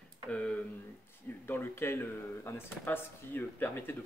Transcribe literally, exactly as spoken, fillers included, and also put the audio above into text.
euh, qui, dans lequel, euh, un espace qui euh, permettait de